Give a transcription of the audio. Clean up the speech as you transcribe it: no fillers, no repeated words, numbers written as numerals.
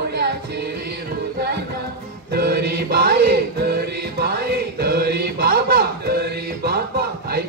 तरी बाये, तरी बाये, तरी बाबा, तरी बाबा.